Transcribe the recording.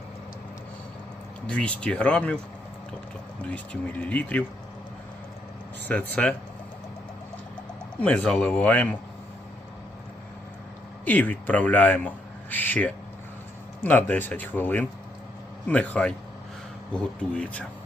200 грамів, тобто 200 мл. Все це ми заливаємо і відправляємо ще на 10 хвилин. Нехай готується.